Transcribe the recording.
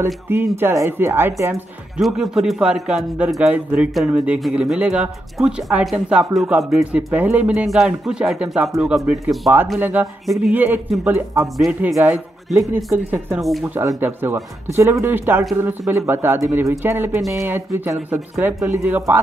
वाले 3-4 ऐसे आइटम्स जो कि फ्री फायर के अंदर गाइस रिटर्न में देखने के लिए मिलेगा। कुछ आइटम्स आप लोगों को अपडेट से पहले मिलेगा एंड कुछ आइटम्स आप लोगों को अपडेट के बाद मिलेगा, लेकिन ये एक सिंपल अपडेट है गाइस, लेकिन इसका जो सेक्शन है वो कुछ अलग टाइप से होगा। तो चलिए वीडियो स्टार्ट करते हैं। उससे पहले बता दें मेरे भाई चैनल पे नए हैं तो चैनल को सब्सक्राइब कर लीजिएगा, पास।